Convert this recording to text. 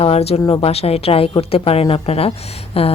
খাওয়ার জন্য বাসায় ট্রাই করতে পারেন আপনারা।